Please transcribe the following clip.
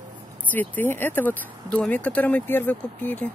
Цветы. Это вот домик, который мы первый купили.